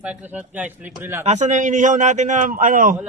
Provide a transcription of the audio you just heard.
Park Resort guys, libre lang. Asan na yung inihaw natin na ano?